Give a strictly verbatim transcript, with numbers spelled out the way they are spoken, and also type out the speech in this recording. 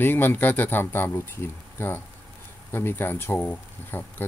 นี้มันก็จะทำตาม routine ก็ ก็มีการโชว์นะครับก็